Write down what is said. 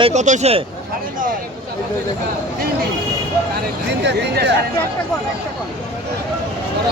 এই কত হয়েছে?